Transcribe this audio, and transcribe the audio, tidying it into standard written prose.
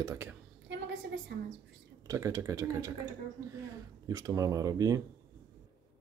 Takie. To ja mogę sobie sama już zrobić. Czekaj, czekaj, czekaj, czekaj. Czekaj, już mówię. Już tu mama robi.